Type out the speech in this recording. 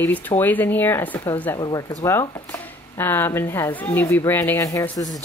Baby's toys in here. I suppose that would work as well. And it has Nuby branding on here, so this is